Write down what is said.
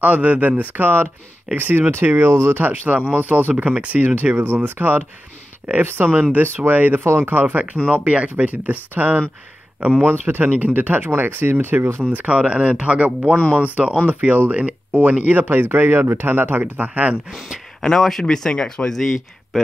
Other than this card. Xyz materials attached to that monster also become Xyz materials on this card. If summoned this way, the following card effect cannot be activated this turn. And once per turn, you can detach one Xyz material from this card and then target one monster on the field or in either player's graveyard, return that target to the hand. I know I should be saying XYZ, but